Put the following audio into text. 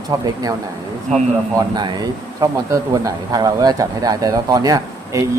ชอบ deck แนวไหน ชอบตัวละครไหน ชอบ monster ตัวไหน ทางเราก็จะจัดให้ได้ แต่ตอนเนี้ย AE